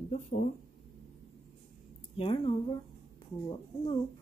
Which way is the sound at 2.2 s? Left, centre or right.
Left.